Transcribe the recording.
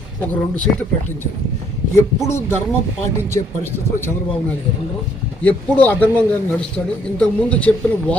ఒక 2 సీట్లు ప్రకటించారు. ఎప్పుడు ధర్మం పాటించే పరిస్థితుల్లో చంద్రబాబు నాయుడు గారు ఉండరు. ఎప్పుడు అధర్మంగా నడుస్తాడు. ఇంతకుముందు చెప్పిన.